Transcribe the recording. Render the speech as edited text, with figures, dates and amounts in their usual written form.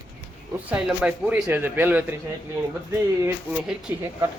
ઊંચાઈ લંબાઈ પૂરી છે, જે પેલવેતરી છે એટલી એની બધી રીતની હેરખી છે. કટ.